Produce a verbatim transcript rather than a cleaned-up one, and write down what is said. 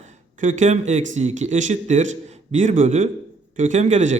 Kök m eksi iki eşittir bir bölü kök m gelecek.